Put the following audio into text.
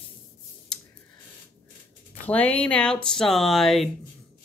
Playing outside.